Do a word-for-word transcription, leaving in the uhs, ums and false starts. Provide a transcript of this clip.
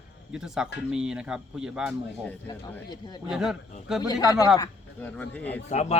ยุทธศักดิ์คุณมีนะครับ ผู้ใหญ่บ้านหมู่หก ผู้ใหญ่เทิด ผู้ใหญ่เทิดเกิดวันที่กันป่ะครับ เกิดวันที่ สาบ